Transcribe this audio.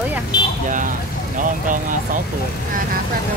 À? Dạ, nhỏ hơn con 6 tuổi. À, hả?